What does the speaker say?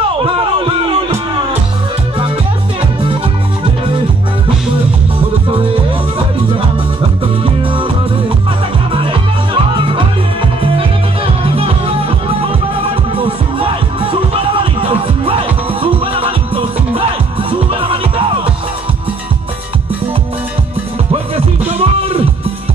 Carolina. Por eso esa hasta que amanezca. Hasta que amanezca. Sube, sube la manito, sube, sube la manito, sube, sube la manito. Porque sin tu amor.